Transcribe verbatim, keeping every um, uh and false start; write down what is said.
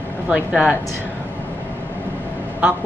Of like that aqua.